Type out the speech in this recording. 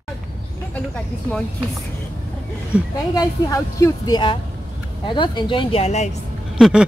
Take a look at these monkeys. Can you guys see how cute they are? They're just enjoying their lives.